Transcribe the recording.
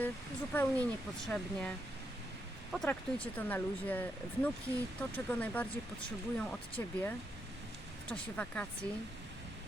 Zupełnie niepotrzebnie. Potraktujcie to na luzie. Wnuki to, czego najbardziej potrzebują od ciebie w czasie wakacji,